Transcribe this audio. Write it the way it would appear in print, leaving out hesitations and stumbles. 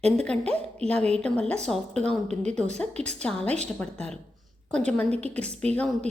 ఎందుకంటే ఇలా వేయటం వల్ల సాఫ్ట్గా ఉంటుంది దోశ, కిడ్స్ చాలా ఇష్టపడతారు. కొంచెంమందికి క్రిస్పీగా ఉంటే.